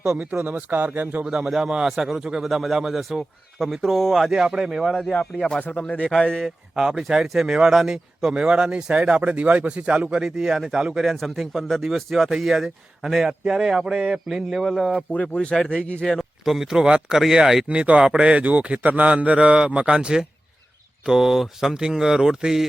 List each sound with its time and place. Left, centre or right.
0.4 s speech: right
1.2 s speech: centre
4.2 s speech: centre
5.1 s speech: centre
5.5 s speech: left
5.8 s a man's voice: left
6.4 s speech: centre; by 10.1 s right
10.1 s speech: centre
15.1 s speech: left
15.4 s speech: centre
15.9 s a man's voice: left
16.4 s speech: centre
17.7 s a man's voice: right